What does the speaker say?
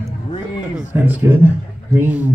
Green. That's good. Green.